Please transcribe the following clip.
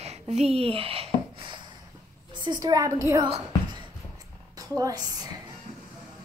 The Sister Abigail Plus.